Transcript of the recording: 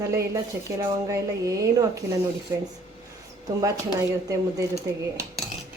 ಇಲ್ಲ, ಚಕ್ಕೆ ಲವಂಗ ಇಲ್ಲ, ಏನೂ ಹಾಕಿಲ್ಲ ನೋಡಿ ಫ್ರೆಂಡ್ಸ್. ತುಂಬ ಚೆನ್ನಾಗಿರುತ್ತೆ ಮುದ್ದೆ ಜೊತೆಗೆ.